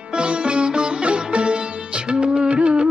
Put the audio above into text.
छोड़ो।